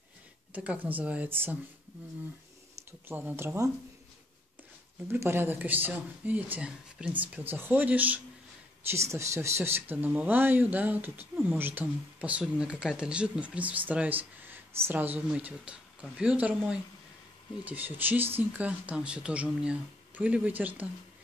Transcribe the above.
Это как называется? Тут, ладно, трава. Люблю порядок и все. Видите, в принципе, вот заходишь, чисто все, все всегда намываю, да, тут, ну, может, там посудина какая-то лежит, но, в принципе, стараюсь сразу мыть. Вот компьютер мой, видите, все чистенько, там все тоже у меня пыль вытерта.